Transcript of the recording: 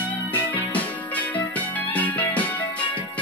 (no speech)